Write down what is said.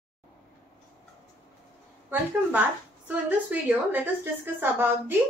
Welcome back. So in this video, let us discuss about the